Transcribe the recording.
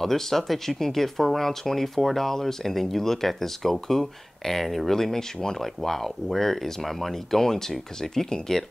Other stuff that you can get for around $24, and then you look at this Goku and it really makes you wonder, like, wow, where is my money going to? Because if you can get